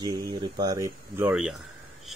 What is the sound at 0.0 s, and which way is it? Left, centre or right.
Speech, centre.